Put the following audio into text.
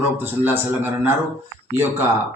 ప్రవక్త సల్లల్లాహు అలైహి వసల్లం గారు అన్నారు, ఈ యొక్క